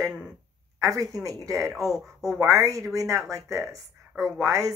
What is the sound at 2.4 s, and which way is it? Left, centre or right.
Speech, right.